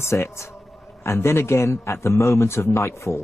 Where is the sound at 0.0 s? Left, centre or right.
Left.